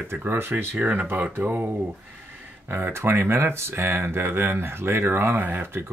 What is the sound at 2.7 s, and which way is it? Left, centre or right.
Speech, right.